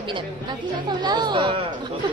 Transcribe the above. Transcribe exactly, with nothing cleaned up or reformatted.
Mira, casi no has hablado.